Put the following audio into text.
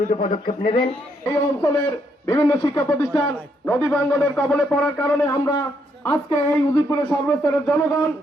পদক্ষেপ নেবেন। এই অঞ্চলের বিভিন্ন শিক্ষা প্রতিষ্ঠান নদী ভাঙ্গনের কবলে পড়ার কারণে আমরা আজকে এই উজিরপুরের সর্বস্তরের জনগণ।